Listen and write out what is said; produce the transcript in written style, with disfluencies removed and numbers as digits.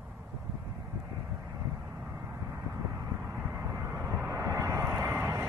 (no speech)